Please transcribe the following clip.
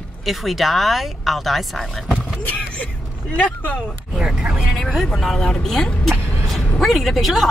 If we die, I'll die silent. No. We are currently in a neighborhood we're not allowed to be in. We're gonna get a picture of the